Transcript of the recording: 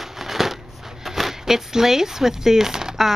It's lace with these